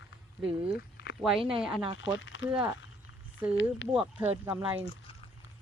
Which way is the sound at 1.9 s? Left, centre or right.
Left.